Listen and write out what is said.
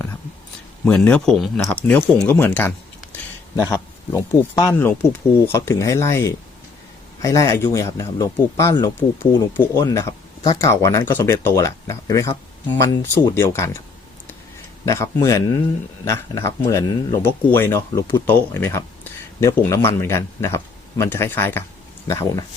นะครับ เหมือนเนื้อผงนะครับ เนื้อผงก็เหมือนกัน นะครับ หลวงปู่ปั้นหลวงปู่ภูเขาถึงให้ไล่ อายุไงครับนะครับหลวงปู่ปั้นหลวงปู่ภูหลวงปู่อ้นนะครับ ถ้าเก่ากว่านั้นก็สมเด็จโตแหละนะครับเห็นไหมครับ มันสูตรเดียวกันครับ นะครับ เหมือนนะครับ เหมือนหลวงพ่อกลวยเนาะหลวงปู่โต๊ะเห็นไหมครับ เนื้อผงน้ำมันเหมือนกันนะครับ มันจะคล้ายๆกันนะครับผมนะ